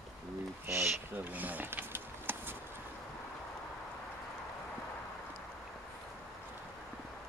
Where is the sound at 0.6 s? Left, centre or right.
Right.